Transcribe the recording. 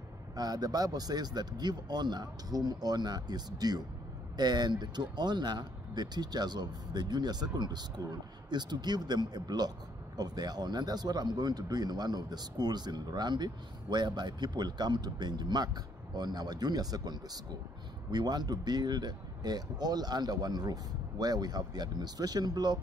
The Bible says that give honor to whom honor is due. And to honor the teachers of the junior secondary school is to give them a block of their own. And that's what I'm going to do in one of the schools in Lurambi, whereby people will come to benchmark on our junior secondary school. We want to build all under one roof, where we have the administration block.